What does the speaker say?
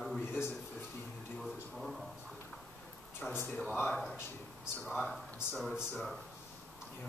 Who he is at 15 and deal with his hormones, but try to stay alive, actually, and survive. And so it's, you know,